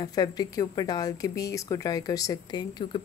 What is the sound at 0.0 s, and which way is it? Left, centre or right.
Speech, centre.